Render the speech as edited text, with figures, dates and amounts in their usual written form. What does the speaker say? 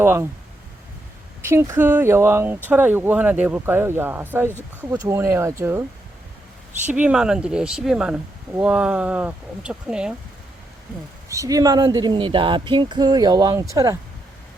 여왕, 핑크 여왕 철화 요거 하나 내볼까요? 야, 사이즈 크고 좋으네요. 아주. 12만원 드려요. 12만원. 와, 엄청 크네요. 12만원 드립니다. 핑크 여왕 철화.